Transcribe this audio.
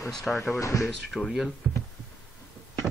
Start our today's tutorial.